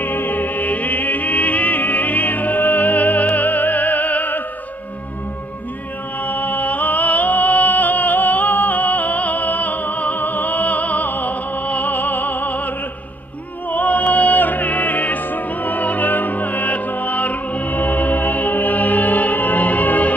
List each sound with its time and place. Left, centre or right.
0.0 s music: left
6.2 s music: left